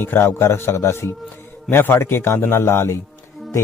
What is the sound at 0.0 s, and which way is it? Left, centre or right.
Speech, left.